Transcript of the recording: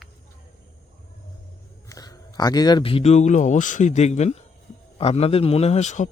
আগেকার ভিডিওগুলো অবশ্যই দেখবেন, আপনাদের মনে হয় সব।